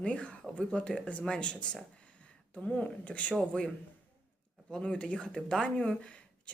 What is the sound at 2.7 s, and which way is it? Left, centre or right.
Speech, left.